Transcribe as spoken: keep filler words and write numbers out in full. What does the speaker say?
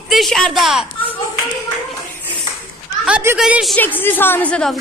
Dışarıda. Abdülkadir Çiçek sizi sahanıza davet.